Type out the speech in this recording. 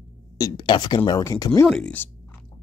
African-American communities.